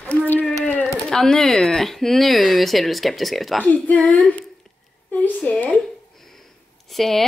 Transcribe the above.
Men nu. Ja, nu ser du skeptisk ut, va? Kitten. Är det Kjell? Se.